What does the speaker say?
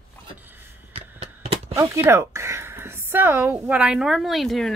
Okie doke. So what I normally do